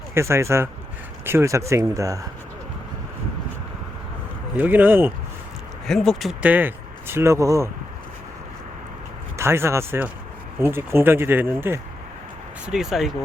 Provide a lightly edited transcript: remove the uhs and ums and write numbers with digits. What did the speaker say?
회사에서 키울 작정입니다. 여기는 행복주택 질러고 다 이사 갔어요. 공장지대였는데 쓰레기 쌓이고.